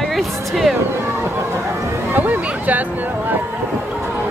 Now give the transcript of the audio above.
Pirates too. I want to meet Jasmine and Aladdin.